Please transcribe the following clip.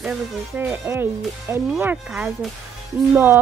Pra vocês, é minha casa nova.